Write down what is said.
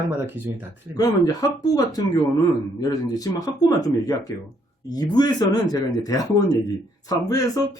대학마다 기준이 다 틀립니다. 그러면 이제 학부 같은 경우는 예를 들어서 이제 지금 학부만 좀 얘기할게요. 2부에서는 제가 이제 대학원 얘기, 3부에서